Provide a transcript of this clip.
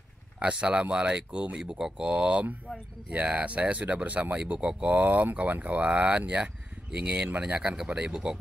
Assalamualaikum Ibu Kokom. Ya, saya sudah bersama Ibu Kokom, kawan-kawan ya. Ingin menanyakan kepada Ibu Kokom.